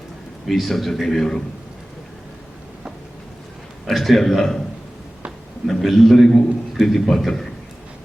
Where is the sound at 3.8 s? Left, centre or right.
Centre.